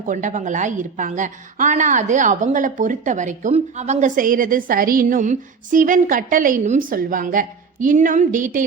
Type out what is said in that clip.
கொண்டவங்களா இருப்பாங்க. ஆனா அது அவங்கள பொறுத்த வரைக்கும் அவங்க செய்யறது சரின்னும் சிவன் கட்டளைன்னும் சொல்வாங்க. இன்னும் டீட்டெயில்.